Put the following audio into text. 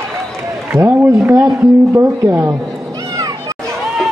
That was Matthew Burkow.